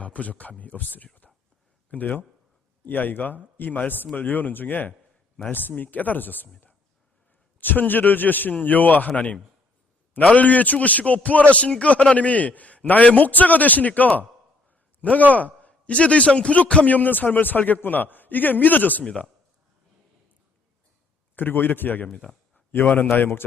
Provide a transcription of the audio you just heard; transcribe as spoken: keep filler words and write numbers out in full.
부족함이 없으리로다. 근데요, 이 아이가 이 말씀을 외우는 중에 말씀이 깨달아졌습니다. 천지를 지으신 여호와 하나님, 나를 위해 죽으시고 부활하신 그 하나님이 나의 목자가 되시니까 내가 이제 더 이상 부족함이 없는 삶을 살겠구나. 이게 믿어졌습니다. 그리고 이렇게 이야기합니다. 여호와는 나의 목자.